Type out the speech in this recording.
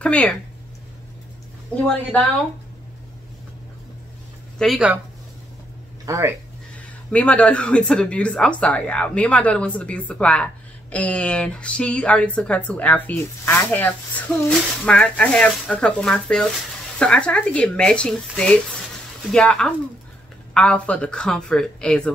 Come here. You want to get down? There you go. All right. Me and my daughter went to the beauty. I'm sorry, y'all. Me and my daughter went to the beauty supply, and she already took her two outfits. I have two. I have a couple myself. So I tried to get matching sets. Y'all, I'm all for the comfort as of